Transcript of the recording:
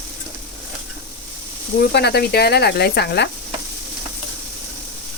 गूळ पण आता वितळायला लागलाय चांगला.